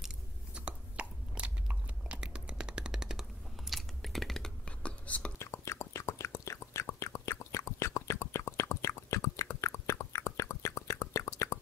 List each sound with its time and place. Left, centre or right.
0.6 s chewing: centre
4.6 s whispering: centre
5.4 s whispering: left